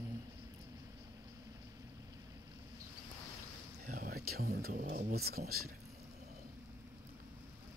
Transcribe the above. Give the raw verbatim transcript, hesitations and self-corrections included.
やばい、今日の動画はボツかもしれん。